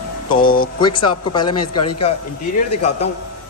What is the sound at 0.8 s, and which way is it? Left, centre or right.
A man's voice, centre.